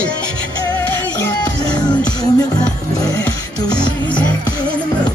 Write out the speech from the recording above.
어두운 조명 아래 또 시작되는.